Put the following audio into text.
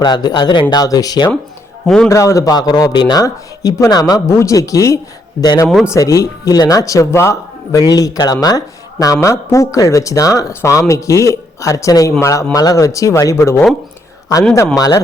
கூடாது. அது ரெண்டாவது விஷயம். மூன்றாவது பார்க்குறோம் அப்படின்னா, இப்போ நாம் பூஜைக்கு தினமும் சரி, இல்லைன்னா செவ்வாய் வெள்ளிக்கிழமை நாம் பூக்கள் வச்சு தான் சுவாமிக்கு அர்ச்சனை மலர் வச்சு வழிபடுவோம். அந்த மலர்.